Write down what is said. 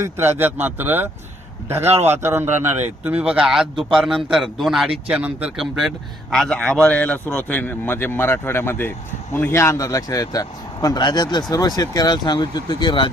राज्यात मात्र ढगाळ वातावरण राहणार आहे. तुम्ही बघा, आज दुपारनंतर 2-2:30च्या नंतर कंप्लीट आज आभाळ यायला सुरुवात होईल म्हणजे मराठवाड्यामध्ये, म्हणून हे अंदाज लक्षात यायचा. पण राज्यातल्या सर्व शेतकऱ्याला सांगू इच्छितो की.